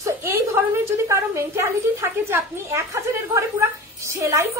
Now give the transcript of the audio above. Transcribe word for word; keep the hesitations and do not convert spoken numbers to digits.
তো এই ধরনের যদি কারো মেন্টালিটি থাকে যে আপনি এক হাজারের ঘরে পুরো সেলাই।